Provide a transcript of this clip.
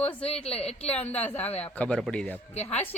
જોઈએ એટલે અંદાજ આવે આપણને. ખબર પડી જાય આપણને. કે હાસ્ય.